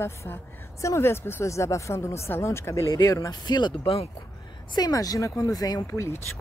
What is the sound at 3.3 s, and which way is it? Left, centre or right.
Speech, left.